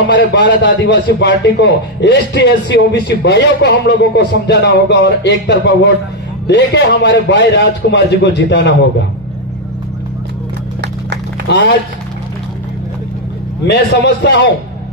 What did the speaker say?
हमारे भारत आदिवासी पार्टी को ST SC OBC भाइयों को हम लोगों को समझाना होगा और एक तरफा वोट देके हमारे भाई राजकुमार जी को जिताना होगा। आज मैं समझता हूं।